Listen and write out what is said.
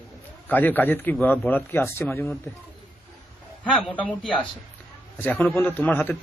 কাজের কি বরাত কি আসছে মাঝে মধ্যে? হ্যাঁ, মোটামুটি আসে। আচ্ছা, এখনো পর্যন্ত তোমার হাতে।